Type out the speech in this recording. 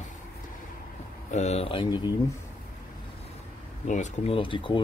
Eingerieben. So, jetzt kommt nur noch die Kohle.